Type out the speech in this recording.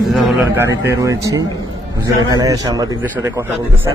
হাফিজাহুল্লাহর গাড়িতে রয়েছি। হুজুর এখানে সাংবাদিকদের সাথে কথা বলতেছেন।